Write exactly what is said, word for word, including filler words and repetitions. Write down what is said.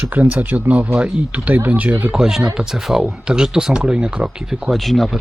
Przykręcać od nowa i tutaj będzie wykładzina P C V. Także to są kolejne kroki. Wykładzina.